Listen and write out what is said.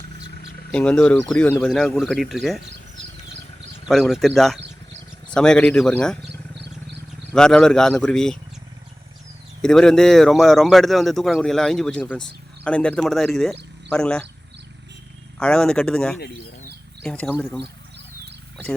இங்கே வந்து ஒரு குருவி வந்து பார்த்தீங்கன்னா கூடு கட்டிகிட்டு இருக்கு பாருங்க. பாருங்க, தெரியுதா? செமையாக கட்டிகிட்டு இருக்கு பாருங்க. வேறு லெவலில் இருக்கா அந்த குருவி? இது மாதிரி வந்து ரொம்ப ரொம்ப இடத்துல வந்து தூக்காங்குருவி எல்லாம் அழிஞ்சு போச்சுங்க ஃப்ரெண்ட்ஸ். ஆனால் இந்த இடத்துல மட்டும் தான் இருக்குது. பாருங்களேன், அழகாக வந்து கட்டுதுங்க. ஏ மச்சான், கம்முனு இரு, கம்முனு. மச்சான்.